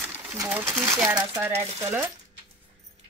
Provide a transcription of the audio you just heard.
बहुत ही प्यारा सा रेड कलर।